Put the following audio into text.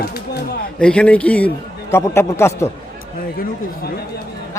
এইখানে কি কাপড় টাপড় কাচতো? হ্যাঁ, এখানেও কিছু ছিল।